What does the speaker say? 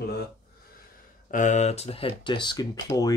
To the head disc employed.